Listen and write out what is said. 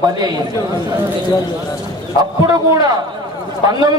బలి అయింది. అప్పుడు కూడా 19.